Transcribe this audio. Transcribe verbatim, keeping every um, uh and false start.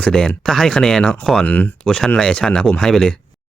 แสดงถ้าให้คะแนนของเวอร์ชัน live action นะผมให้ไปเลย